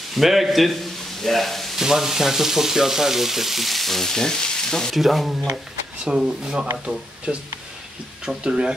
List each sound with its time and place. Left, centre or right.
0.1 s frying: centre
1.2 s speech: centre
1.8 s frying: centre
4.9 s frying: centre
6.0 s speech: centre